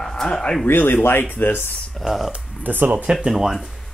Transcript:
I really like this this little Tipton one.